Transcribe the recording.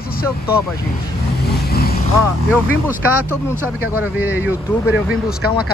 Do seu Toba, gente. Ó, eu vim buscar, todo mundo sabe que agora eu virei youtuber, eu vim buscar uma